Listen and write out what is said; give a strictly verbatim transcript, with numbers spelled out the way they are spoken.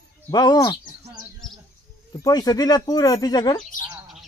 भाऊ, ते पैसे दिल्यात पुरं तिच्याकडं.